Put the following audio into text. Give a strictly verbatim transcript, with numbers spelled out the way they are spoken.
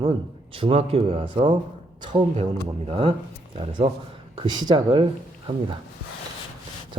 중학교에 와서 처음 배우는 겁니다. 자, 그래서 그 시작을 합니다. 자,